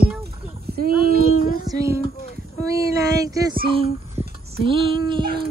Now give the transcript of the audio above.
Swing, swing. We like to swing. Swinging.